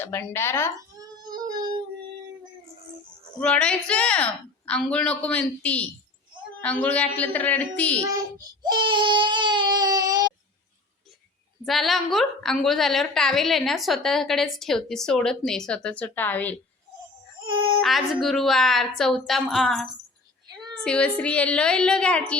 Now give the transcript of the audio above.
भंडारा. रडायचं, आंघोळ नको म्हणती, आंघोळ घातलं तर रडती. झालं आंघोळ? आंघोळ झाल्यावर टावेल आहे ना स्वतःकडेच ठेवती, सोडत नाही स्वतःच टावेल. आज गुरुवार, चौथा माळ. शिवश्री येल्लो येल्लो घातली.